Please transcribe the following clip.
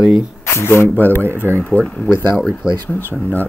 I'm going, by the way, very important, without replacement, so I'm not